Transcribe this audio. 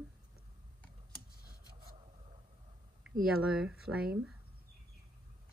Yellow flame.